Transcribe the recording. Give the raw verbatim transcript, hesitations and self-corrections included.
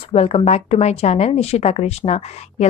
Welcome back to my channel Nishita Krishna.